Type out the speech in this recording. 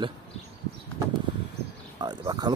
Hadi bakalım.